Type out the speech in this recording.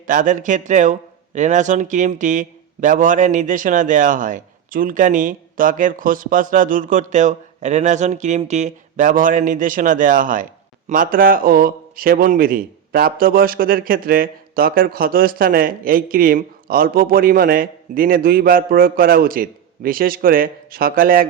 তাদের ক্ষেত্রেও রেনাসন ক্রিমটি ব্যবহারের নির্দেশনা দেওয়া হয়। চুলকানি, ত্বকের খোসপাঁচড়া দূর করতেও রেনাসন ক্রিমটি ব্যবহারের নির্দেশনা দেওয়া হয়। মাত্রা ও সেবনবিধি। প্রাপ্তবয়স্কদের ক্ষেত্রে ত্বকের ক্ষতস্থানে এই ক্রিম অল্প পরিমাণে দিনে দুইবার প্রয়োগ করা উচিত, বিশেষ করে সকালে।